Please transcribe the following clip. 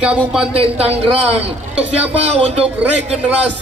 Kabupaten Tangerang. Untuk siapa? Untuk regenerasi.